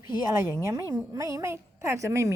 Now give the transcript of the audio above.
พีอะไรอย่างเงี้ยไม่แทบจะไม่มี